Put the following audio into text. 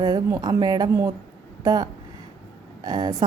അതായത് അമ്മയുടെ മൂത്ത.